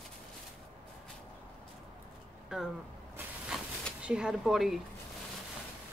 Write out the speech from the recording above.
She had a body.